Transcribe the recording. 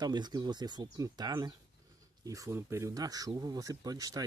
Mesmo que você for pintar, né? E for no período da chuva, você pode estar